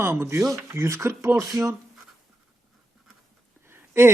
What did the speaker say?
Tamamı diyor 140 porsiyon.